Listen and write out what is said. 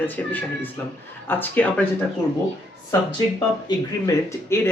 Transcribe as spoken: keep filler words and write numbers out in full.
আছি আমি শাহিদ ইসলাম। আজকে আমরা যেটা করব, subject verb agreement এর।